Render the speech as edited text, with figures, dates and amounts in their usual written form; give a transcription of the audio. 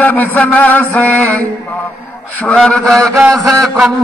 বিছানা আছে, শোয়ার জায়গা আছে, কম।